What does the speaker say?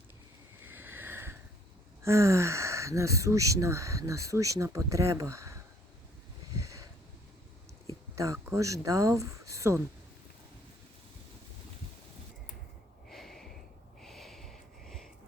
Насущна потреба. І також дав сон.